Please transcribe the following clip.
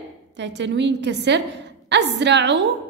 تنوين كسر. أزرع.